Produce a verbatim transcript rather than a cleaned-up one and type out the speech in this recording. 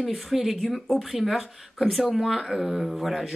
Mes fruits et légumes au primeur, comme ça au moins, euh, voilà, je